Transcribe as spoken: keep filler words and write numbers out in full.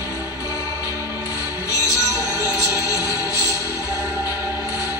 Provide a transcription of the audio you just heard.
Nie żałuję dziś.